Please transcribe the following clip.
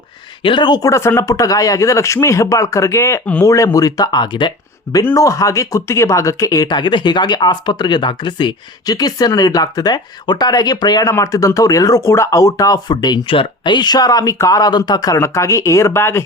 ಎಲ್ರಿಗೂ ಕೂಡ ಸಣ್ಣ ಪುಟ್ಟ ಗಾಯ ಆಗಿದೆ. ಲಕ್ಷ್ಮೀ ಹೆಬ್ಬಾಳ್ಕರ್ಗೆ ಮೂಳೆ ಮುರಿತ ಆಗಿದೆ. ಬೆನ್ನು ಹಾಗೆ ಕುತ್ತಿಗೆ ಭಾಗಕ್ಕೆ ಏಟಾಗಿದೆ. ಹೀಗಾಗಿ ಆಸ್ಪತ್ರೆಗೆ ದಾಖಲಿಸಿ ಚಿಕಿತ್ಸೆಯನ್ನು ನೀಡಲಾಗ್ತಿದೆ. ಒಟ್ಟಾರೆಯಾಗಿ ಪ್ರಯಾಣ ಮಾಡ್ತಿದ್ದಂಥವ್ರು ಎಲ್ಲರೂ ಕೂಡ out of danger. ಐಷಾರಾಮಿ ಕಾರಾದಂತಹ ಕಾರಣಕ್ಕಾಗಿ ಏರ್ ಬ್ಯಾಗ್.